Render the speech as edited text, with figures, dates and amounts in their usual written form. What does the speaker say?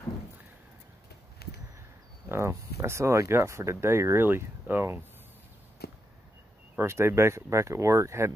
That's all I got for today, really. First day back at work. Hadn't